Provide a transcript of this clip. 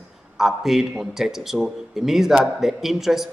are paid on 30. So it means that the interest